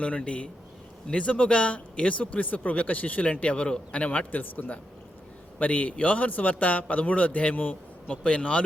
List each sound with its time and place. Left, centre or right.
0.0 s a man's voice: left